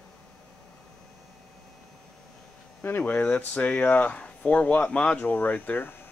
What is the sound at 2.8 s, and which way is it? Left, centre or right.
Speech, left.